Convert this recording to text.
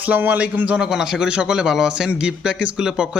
আসসালামু আলাইকুম জনগণ, আশা করি সকলে ভালো আছেন। গিফট প্যাক স্কুলের পক্ষ।